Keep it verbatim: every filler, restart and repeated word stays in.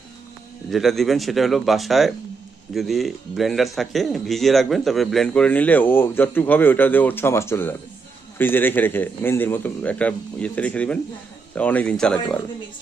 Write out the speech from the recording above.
যেটা দিবেন সেটা হলো বাসায় যদি ব্লেন্ডার থাকে ভিজিয়ে রাখবেন, তারপরে ব্লেন্ড করে নিলে ও যতটুকু হবে ওটা দিয়ে ওর ছ মাস চলে যাবে। ফ্রিজে রেখে রেখে মেহেন্দির মতো একটা ইয়েতে রেখে দিবেন, তা অনেকদিন চালাতে পারবে।